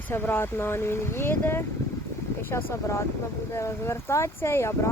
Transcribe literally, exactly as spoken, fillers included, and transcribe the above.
Обратно он він їде. І зараз обратно буде розвертатися і обратно.